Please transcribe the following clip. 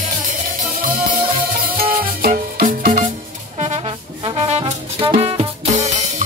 (no speech)